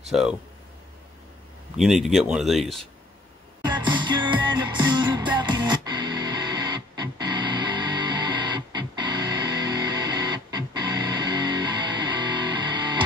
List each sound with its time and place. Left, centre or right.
0.1 s speech: centre
1.8 s speech: centre
3.6 s music: centre